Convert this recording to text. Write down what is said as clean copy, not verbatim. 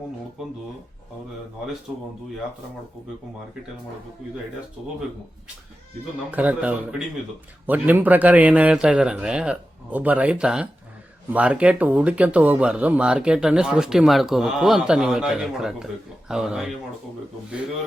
ನೋಡ್ಕೊಂಡು ಅವ್ರ ನಾಲೆಜ್ ತಗೊಂಡು ಯಾವ ತರ ಮಾಡ್ಕೋಬೇಕು, ಮಾರ್ಕೆಟ್ ಎಲ್ಲ ಮಾಡ್ಬೇಕು, ಇದು ಐಡಿಯಾಸ್ ತಗೋಬೇಕು. ಇದು ನಮ್ಮ ಹತ್ರ ಸ್ವಲ್ಪ ಕಡಿಮೆ ಇದು. ಒಟ್ಟು ನಿಮ್ಮ ಪ್ರಕಾರ ಏನು ಹೇಳ್ತಾ ಇದ್ದಾರೆ ಅಂದರೆ, ಒಬ್ಬ ರೈತ ಮಾರ್ಕೆಟ್ ಹುಡುಕ್ಯಂತ ಹೋಗ್ಬಾರ್ದು, ಮಾರ್ಕೆಟನ್ನೇ ಸೃಷ್ಟಿ ಮಾಡ್ಕೋಬೇಕು ಅಂತ ನೀವು ಹೇಳ್ತಾ ತಾನಾಗೆ ಇದ್ದಾರೆ. ಕರೆಕ್ಟ್. ಮಾಡ್ಕೋಬೇಕು, ತಾನಾಗೆ ಮಾಡ್ಕೋಬೇಕು. ಬೇರೆಯವ್ರ.